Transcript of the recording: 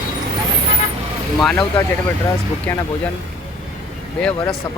માનવતા charitable trust ભૂખ્યાના ભોજન 2 વર્ષ સફળ.